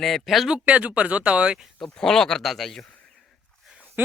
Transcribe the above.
અને Facebook page ઉપર જોતા હોય તો ફોલો કરતા જજો.